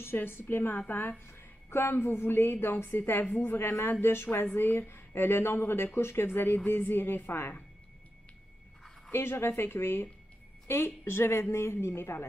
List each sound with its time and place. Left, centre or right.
0.0 s a woman's voice: left
1.2 s a woman's voice: left
9.1 s a woman's voice: left